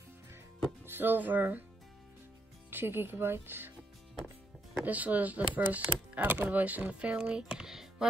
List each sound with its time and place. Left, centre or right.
0.8 s speech: right
2.7 s speech: right
4.8 s speech: right; by 8.1 s centre